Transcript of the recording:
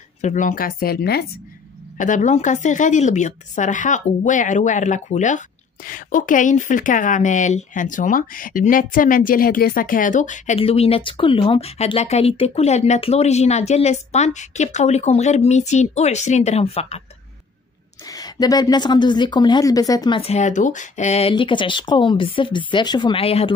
في ال blanc cassé البنات، هذا blanc cassé غادي الأبيض، صراحة واعر واعر la couleur. وكاين في الكراميل. هانتوما البنات الثمن ديال هاد les sacs هادو، هاد اللوينات كلهم، هاد la qualité كلها البنات l'original ديال l'Espagne، كيبقاو لكم غير ب 220 درهم فقط. دابا البنات غندوز لكم لهاد البزيطمات هادو اللي كتعشقوهم بزاف بزاف. شوفوا معايا هاد.